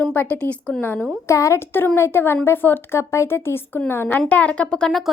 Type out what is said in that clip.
పట్టి తీసుకున్నాను. క్యారెట్ తురుమును అయితే 1/4 కప్ అయితే తీసుకున్నాను. అంటే అరకప్పు కన్నా.